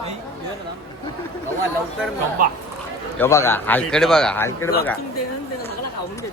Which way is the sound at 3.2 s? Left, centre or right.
Centre.